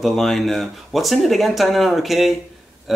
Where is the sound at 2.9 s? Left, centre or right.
Centre.